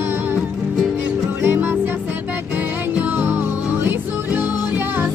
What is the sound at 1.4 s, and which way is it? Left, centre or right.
Music, right.